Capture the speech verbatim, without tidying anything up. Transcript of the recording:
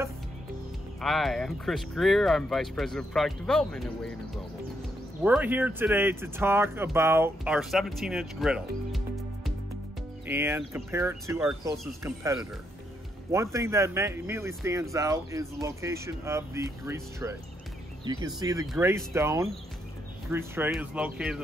Hi, I'm Chris Greer. I'm Vice President of Product Development at Way Interglobal. We're here today to talk about our seventeen inch griddle and compare it to our closest competitor. One thing that immediately stands out is the location of the grease tray. You can see the Greystone grease tray is located